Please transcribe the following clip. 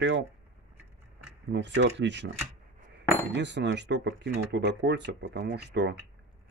Ну, все отлично. Единственное, что подкинул туда кольца, потому что